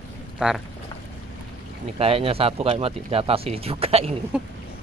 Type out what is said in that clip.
Ntar. Ini kayaknya satu kayak mati di atas ini juga ini.